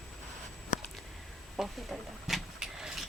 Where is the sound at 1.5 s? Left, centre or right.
Centre.